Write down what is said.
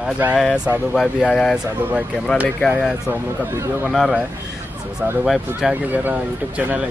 आज आया है, साधु भाई भी आया है, साधु भाई कैमरा लेके आया है, तो हम लोग का वीडियो बना रहा है। तो साधु भाई पूछा कि मेरा यूट्यूब चैनल है।